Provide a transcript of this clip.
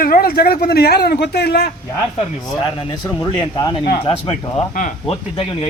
ರೋಡಲ್ಲಿ ಜಗಳಕ್ಕೆ ಬಂದ್ರೆ ಯಾರು ನನಗೆ ಗೊತ್ತೇ ಇಲ್ಲ. ಯಾರು ಸರ್ ನೀವು? ಸರ್, ನನ್ನ ಹೆಸರು ಮುರಳಿ ಅಂತ. ನಾನು ನಿಮ್ಮ ಕ್ಲಾಸ್ಮೇಟು. ಓದ್ತಿದ್ದಾಗ ಇವನಿಗೆ.